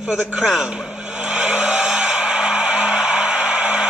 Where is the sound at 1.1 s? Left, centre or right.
Right.